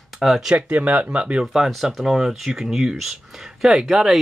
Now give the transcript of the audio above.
Check them out. You might be able to find something on it that you can use. Okay, got a